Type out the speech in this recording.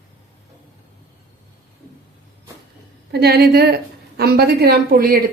അപ്പം ഞാനിത് 50 ഗ്രാം പുളി.